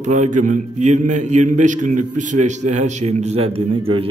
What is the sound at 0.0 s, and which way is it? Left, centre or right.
Speech, right.